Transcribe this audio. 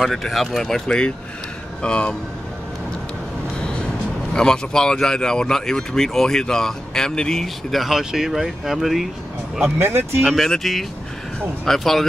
Honored to have him at my place. I must apologize that I was not able to meet all his amenities. Is that how I say it, right? Amenities? Amenities? Amenities. Oh. I apologize.